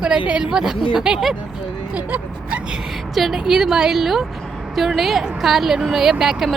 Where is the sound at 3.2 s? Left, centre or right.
Centre.